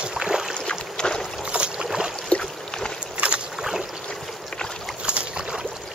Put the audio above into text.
(no speech)